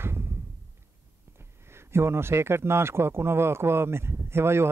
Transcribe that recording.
Jo, no säkert någon skulle ha kunnat vara kvar, men det var ju.